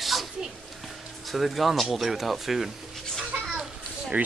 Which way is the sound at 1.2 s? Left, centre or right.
Centre.